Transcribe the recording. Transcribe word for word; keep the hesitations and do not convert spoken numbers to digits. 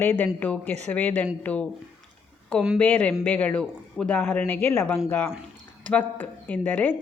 ದಂಟು, ಕೆಸವೆ ದಂಟು, ಕೊಂಬೆ ರೆಂಬೆಗಳು. ಉದಾಹರಣೆಗೆ ಲವಂಗ. ತ್ವಕ್ ಎಂದರೆ.